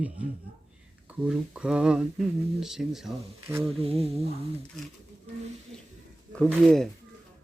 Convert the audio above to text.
거룩한 생사로. 거기에.